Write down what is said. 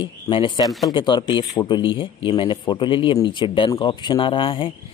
मैंने सैंपल के तौर पे ये फ़ोटो ली है, ये मैंने फ़ोटो ले ली। अब नीचे डन का ऑप्शन आ रहा है।